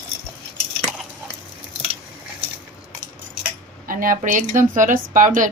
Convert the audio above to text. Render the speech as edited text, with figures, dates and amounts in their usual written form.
અને આપણે એકદમ સરસ પાવડર.